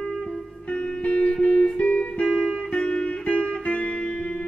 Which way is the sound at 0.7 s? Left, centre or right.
Left.